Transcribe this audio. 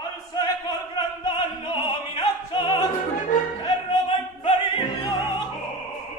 Al secol gran danno minaccia e Roma in periglio.